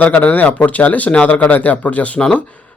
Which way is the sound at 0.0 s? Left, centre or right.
Left.